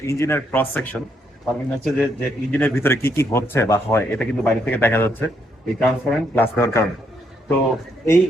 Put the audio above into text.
ইঞ্জিনের cross section, তার মানে হচ্ছে যে ইঞ্জিনের ভিতরে কি কি হচ্ছে বা হয়, এটা কিন্তু বাইরে থেকে দেখা যাচ্ছে এই ট্রান্সপারেন্ট গ্লাস দেওয়ার কারণে। তো এই